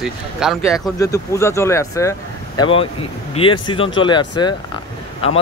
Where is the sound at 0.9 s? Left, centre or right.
Centre.